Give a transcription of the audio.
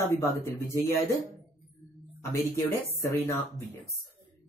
വിഭാഗത്തിൽ വിജയിയായത് അമേരിക്കയുടെ Serena Williams.